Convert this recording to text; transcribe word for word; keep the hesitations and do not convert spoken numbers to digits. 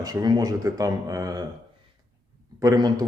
Що ви можете там е, перемонтувати.